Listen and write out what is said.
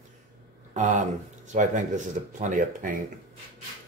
So I think this is plenty of paint.